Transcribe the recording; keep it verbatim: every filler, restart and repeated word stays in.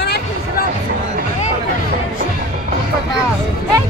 এই।